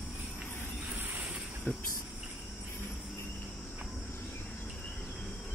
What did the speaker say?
Oops.